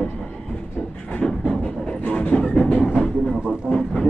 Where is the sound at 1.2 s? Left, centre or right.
Centre.